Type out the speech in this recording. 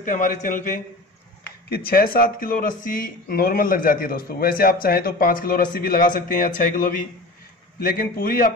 हमारे चैनल पे कि 6-7 किलो रस्सी नॉर्मल लग जाती है दोस्तों। वैसे आप चाहें तो 5 किलो रस्सी भी लगा सकते हैं या 6 किलो भी, लेकिन पूरी आप।